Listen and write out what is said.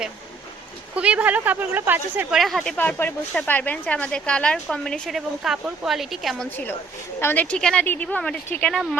খুবই ভালো কাপড়গুলো পারচেসের পরে হাতে পাওয়ার পরে বুঝতে পারবেন যে আমাদের কালার কম্বিনেশন এবং কাপড় কোয়ালিটি কেমন ছিল। আমাদের ঠিকানা দিয়ে দিব, আমাদের ঠিকানা।